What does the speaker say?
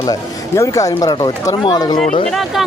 അല്ലേ? ഞാൻ ഒരു കാര്യം പറയാട്ടോ, ഇത്തരം ആളുകളോട്.